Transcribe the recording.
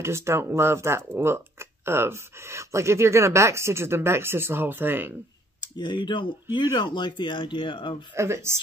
I just don't love that look of, like, if you're going to backstitch it, then backstitch the whole thing. Yeah, you don't like the idea of it.